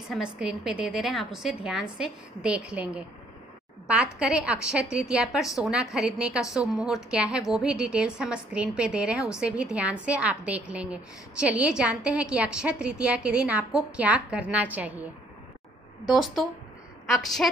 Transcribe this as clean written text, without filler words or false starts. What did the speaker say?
हम स्क्रीन पे दे दे रहे हैं, आप उसे ध्यान से देख लेंगे। बात करें अक्षय तृतीया पर सोना खरीदने का शुभ मुहूर्त क्या है, वो भी डिटेल्स हम स्क्रीन पे दे रहे हैं, उसे भी ध्यान से आप देख लेंगे। चलिए जानते हैं कि अक्षय तृतीया के दिन आपको क्या करना चाहिए। दोस्तों, अक्षय